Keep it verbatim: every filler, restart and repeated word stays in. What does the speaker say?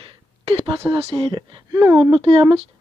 ¿Qué vas a hacer? No, no te llamas.